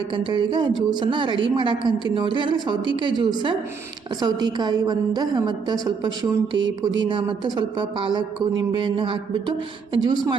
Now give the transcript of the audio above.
ಅಂತೇಳಿ ಈಗ ಜ್ಯೂಸನ್ನು ರೆಡಿ ಮಾಡಾಕಂತೀನಿ ನೋಡ್ರಿ. ಅಂದರೆ ಸೌತೆಕಾಯಿ ಜ್ಯೂಸ, ಸೌತೆಕಾಯಿ ಒಂದು ಮತ್ತು ಸ್ವಲ್ಪ ಶುಂಠಿ, ಪುದೀನ ಮತ್ತು ಸ್ವಲ್ಪ ಪಾಲಕ್ಕು, ನಿಂಬೆಹಣ್ಣು ಹಾಕಿಬಿಟ್ಟು ಜ್ಯೂಸ್.